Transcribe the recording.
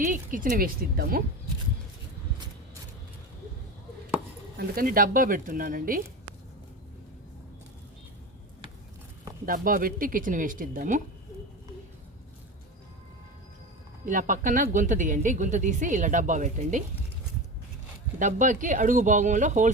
Kitchen waste ఇద్దాము. అందుకని డబ్బా పెడుతున్నానండి. డబ్బా పెట్టి కిచెన్ వేస్ట్ ఇద్దాము. ఇలా పక్కన గుంత తీయండి. గుంత తీసి ఇలా డబ్బా పెట్టండి. డబ్బాకి అడుగు భాగంలో హోల్స్.